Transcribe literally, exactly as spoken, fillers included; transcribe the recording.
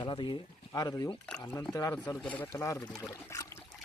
त्याला आता हे अर्ध देऊ आणि नंतर अर्ध चालू केलं का त्याला अर्ध देऊ परत.